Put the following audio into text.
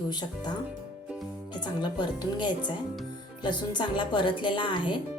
घेऊ शकता. हे चांगलं परतून घ्यायचं आहे. लसूण चांगला परतलेला आहे.